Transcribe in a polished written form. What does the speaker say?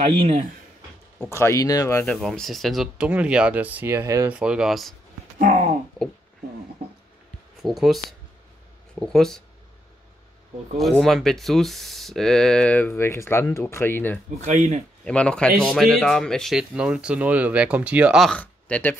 Ukraine. Ukraine, warte, warum ist es denn so dunkel hier alles? Hier hell, Vollgas. Oh. Fokus. Fokus. Fokus. Roman Bezus, welches Land? Ukraine. Ukraine. Immer noch kein Tor, meine Damen. Es steht 0:0. Wer kommt hier? Ach, der Depp.